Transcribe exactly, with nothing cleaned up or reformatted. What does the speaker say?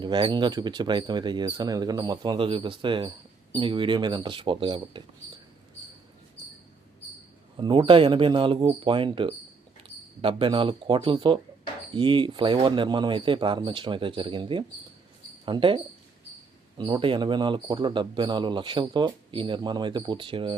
వేగంగా చూపించే ప్రయత్నం అయితే చేశాను, ఎందుకంటే మొత్తం అంతా చూపిస్తే మీకు వీడియో మీద ఇంట్రెస్ట్ పోతుంది కాబట్టి. నూట ఎనభై నాలుగు పాయింట్ డెబ్బై నాలుగు కోట్లతో ఈ ఫ్లైఓవర్ నిర్మాణం అయితే ప్రారంభించడం అయితే జరిగింది. అంటే నూట ఎనభై నాలుగు కోట్ల డెబ్బై నాలుగు లక్షలతో ఈ నిర్మాణం అయితే పూర్తి చేయడం.